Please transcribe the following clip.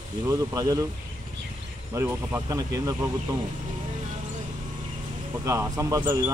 ఈరోజు ప్రజలు మరి ఒక పక్కన కేంద్ర ప్రభుత్వం ఒక అసంబద్ధ విధానం.